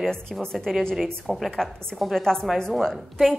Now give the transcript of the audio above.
Que você teria direito se completasse mais um ano. Tem